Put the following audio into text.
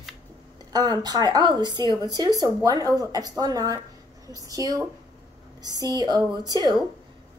Pi r is C over 2, so 1 over epsilon naught times Q C over 2.